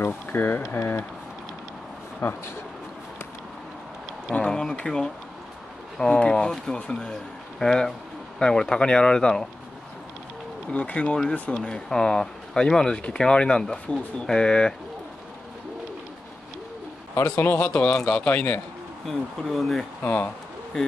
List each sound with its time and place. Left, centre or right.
0.0 s speech: left
2.2 s speech: left
4.3 s speech: centre
10.7 s speech: centre
17.1 s a man's voice: left
19.0 s speech: centre
20.0 s speech: left
20.7 s speech: centre